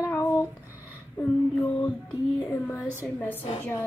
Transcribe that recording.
out. And you'll DM us or message us.